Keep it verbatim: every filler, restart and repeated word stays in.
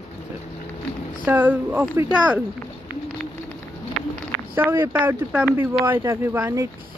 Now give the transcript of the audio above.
So off we go. Sorry about the bumpy ride, everyone. It's